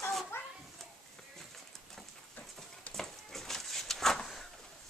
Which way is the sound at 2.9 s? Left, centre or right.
Centre.